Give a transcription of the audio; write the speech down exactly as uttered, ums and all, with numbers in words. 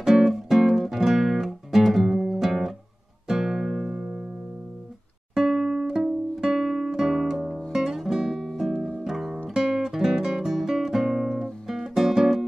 (no speech)